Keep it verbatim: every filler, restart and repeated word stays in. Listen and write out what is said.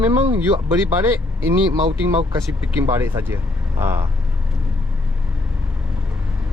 Memang you beli balik, ini mounting mau kasih bikin balik saja. Ah.